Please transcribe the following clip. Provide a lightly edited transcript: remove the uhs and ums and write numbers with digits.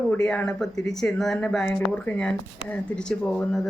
കൂടിയാണ് ഇപ്പോൾ തിരിച്ച് ഇന്ന് തന്നെ ബാംഗ്ലൂർക്ക് ഞാൻ തിരിച്ചു പോകുന്നത്.